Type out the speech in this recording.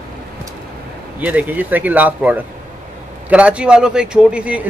ये देखिए जी second last product. Karachi वालों से एक छोटी सी